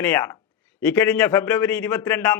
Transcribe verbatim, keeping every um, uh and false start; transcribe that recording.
ഇക്കഴിഞ്ഞ ഫെബ്രുവരി ഇരുപത്തിരണ്ടാം.